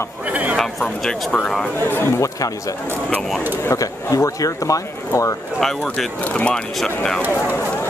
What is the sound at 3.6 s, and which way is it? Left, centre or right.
Speech, left.